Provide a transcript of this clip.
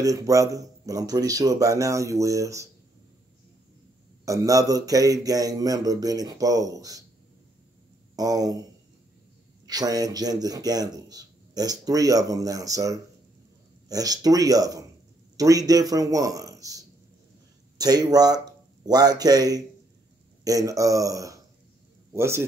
This brother, but I'm pretty sure by now you is. Another Cave Gang member been exposed on transgender scandals. That's three of them now, sir. That's three of them. Three different ones. Tay Roc, YK, and what's his